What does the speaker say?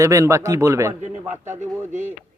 দেবেন বা কি বলবেন? সবার জন্য বার্তা দেবো যে।